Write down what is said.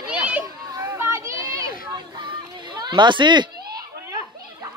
मासी।